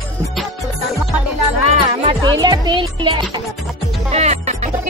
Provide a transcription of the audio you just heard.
हाँ, मटी ले, टी ले। हाँ।